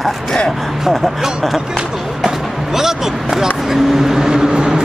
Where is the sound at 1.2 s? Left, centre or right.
Centre.